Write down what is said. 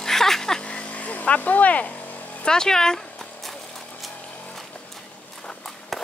哈哈，巴布哎，走去玩。